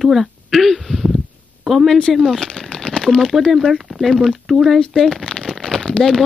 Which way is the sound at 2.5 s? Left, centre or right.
Left.